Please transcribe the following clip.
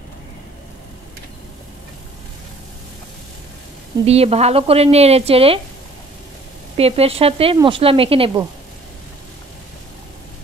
দিয়ে ভালো করে নেড়ে চেড়ে পেঁপের সাথে মশলা মেখে নেব।